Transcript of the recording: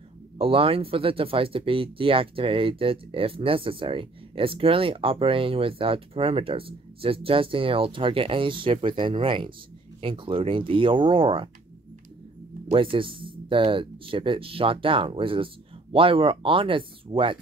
allowing for the device to be deactivated if necessary. It's currently operating without perimeters, suggesting it will target any ship within range, including the Aurora, which is the ship it shot down, which is why we're on its wet.